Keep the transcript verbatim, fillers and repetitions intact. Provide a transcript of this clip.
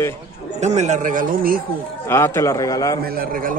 Ya me la regaló mi hijo. Ah, te la regalaron. Me la regaló.